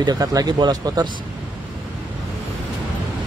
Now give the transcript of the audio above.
Dekat lagi bola spotters.